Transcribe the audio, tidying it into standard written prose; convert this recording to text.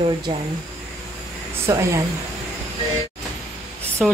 Dyan. So, ayan. So,